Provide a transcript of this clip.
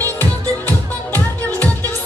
Меня ты там подарков ждет.